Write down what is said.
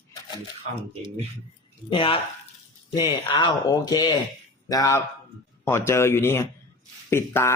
มันข้างจริง นี่ฮะ นี่อ้าวโอเค นะครับอ๋อเจออยู่นี่ไง ปิดตา